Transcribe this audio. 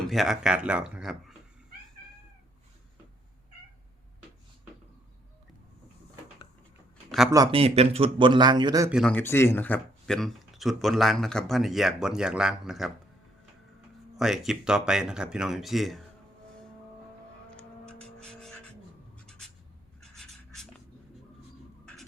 แพ้อากาศแล้วนะครับ ครับรอบนี้เป็นชุดบนรางอยู่เด้อพี่น้อง FC นะครับ เป็นชุดบนรางนะครับพันแยกบนแยกล่างนะครับ ค่อยคลิปต่อไปนะครับ พี่น้อง FC